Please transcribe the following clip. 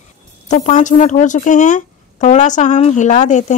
तो 5 मिनट हो चुके हैं, थोड़ा सा हम हिला देते